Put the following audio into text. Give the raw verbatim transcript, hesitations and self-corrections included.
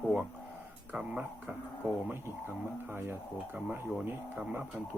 ปวง กัมมะกะโกมหิกัมมะทายาโทกัมมะโยนิกัมมะพันธุ